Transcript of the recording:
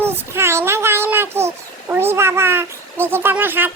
জিনিস খায় না গায়ে মাখে। ওরে বাবা, দেখে তো আমার হাত।